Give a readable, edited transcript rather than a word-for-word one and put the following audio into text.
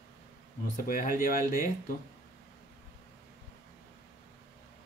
Uno se puede dejar llevar de esto.